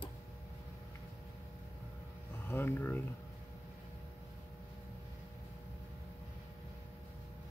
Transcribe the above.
100.